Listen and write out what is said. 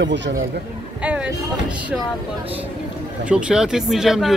Boş herhalde. Evet, şu an boş. Çok seyahat etmeyeceğim diyor.